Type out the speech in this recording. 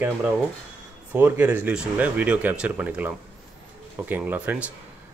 கேமராவும் 4K ரெசல்யூஷனில் video capture பண்ணிக்கலாம். ஓகேங்களா ஃப்ரெண்ட்ஸ்?